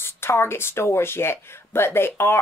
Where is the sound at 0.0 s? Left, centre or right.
Left.